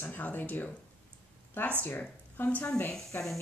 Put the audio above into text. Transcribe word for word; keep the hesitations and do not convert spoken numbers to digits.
On how they do. Last year, Hometown Bank got a